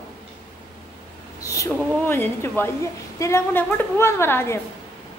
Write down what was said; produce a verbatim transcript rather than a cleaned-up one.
Show, എനിക്ക് വയ്യ. ഇതെല്ലാം കൊണ്ട് എങ്ങോട്ട് പോവാന്ന് പറ ആദ്യം.